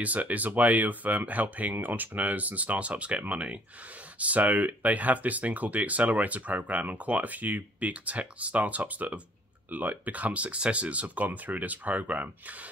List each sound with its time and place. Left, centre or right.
0.0 s speech: right